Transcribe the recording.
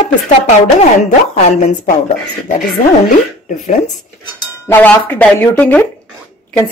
Pista powder and the almonds powder. So that is the only difference. Now after diluting it, you can